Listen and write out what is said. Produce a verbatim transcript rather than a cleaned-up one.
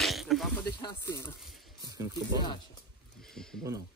Prepara pra deixar a cena. O que Acho que não ficou bom, não. você acha? Acho que não ficou bom, não.